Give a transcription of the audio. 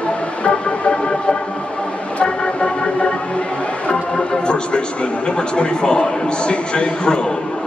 First baseman, number 25, C.J. Cron.